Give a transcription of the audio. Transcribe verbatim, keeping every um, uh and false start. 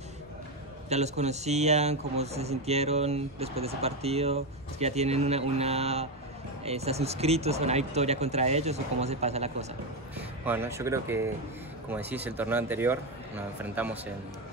¿Ya los conocían? ¿Cómo se sintieron después de ese partido? ¿Es que ya tienen una, una eh, están suscritos a una victoria contra ellos o cómo se pasa la cosa? Bueno, yo creo que, como decís, el torneo anterior nos enfrentamos en,